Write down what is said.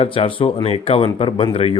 451 પર બંધ રહ્યો.